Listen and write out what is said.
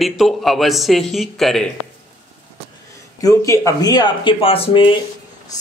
तो अवश्य ही करें, क्योंकि अभी आपके पास में।